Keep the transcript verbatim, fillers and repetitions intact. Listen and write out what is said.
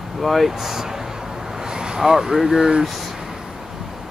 Lights, outriggers.